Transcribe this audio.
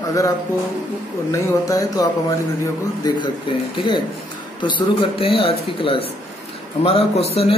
अगर आपको नहीं होता है तो आप हमारी वीडियो को देख सकते हैं। ठीक है, तो शुरू करते हैं आज की क्लास। हमारा क्वेश्चन है।